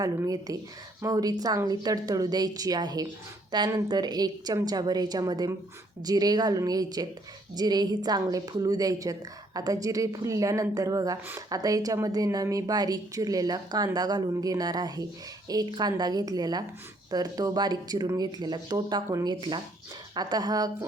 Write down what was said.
घालून घेते. मोहरी चांगली तडतडू द्यायची आहे. त्यानंतर एक चमचाभर याच्यामध्ये जिरे घालून घ्यायचेत. जिरेही चांगले फुलू द्यायचेत. आता जिरे फुलल्यानंतर बघा, आता याच्यामध्ये ना मी बारीक चिरलेला कांदा घालून घेणार आहे. एक कांदा घेतलेला, तर तो बारीक चिरून घेतलेला, तो टाकून घेतला. आता हा.